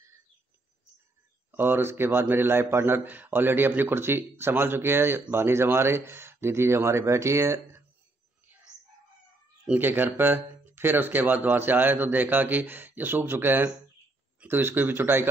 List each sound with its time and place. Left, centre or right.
1.5 s speech: right
9.8 s speech: right